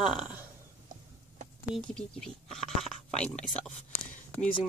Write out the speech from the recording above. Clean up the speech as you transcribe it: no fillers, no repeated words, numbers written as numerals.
Find myself. I'm using